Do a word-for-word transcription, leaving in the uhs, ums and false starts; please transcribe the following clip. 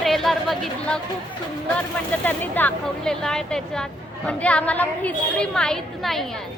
Trailer बघितलं, खूप सुंदर म्हणजे त्यांनी दाखवलेलं आहे त्याच्यात. म्हणजे आम्हाला हिस्ट्री माहीत नाही आहे.